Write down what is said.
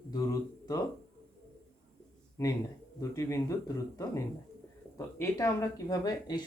দূরত্ব নির্ণয়, দুটি বিন্দুর দূরত্ব নির্ণয়। তো এটা আমরা কিভাবে এই